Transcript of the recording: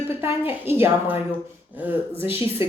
Питання, і я маю за 6 секунд.